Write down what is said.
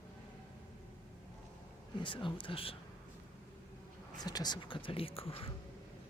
Jest ołtarz za czasów katolików.